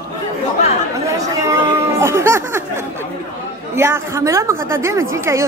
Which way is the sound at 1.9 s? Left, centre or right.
Centre.